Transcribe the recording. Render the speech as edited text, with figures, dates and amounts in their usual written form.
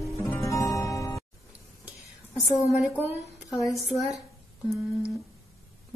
Assalawma áleykum, qalaysızlar?